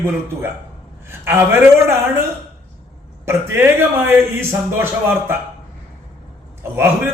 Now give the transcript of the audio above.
പുലർത്തുക. അവരോടാണ് പ്രത്യേകമായ ഈ സന്തോഷ വാർത്ത. അള്ളാഹുവിനെ.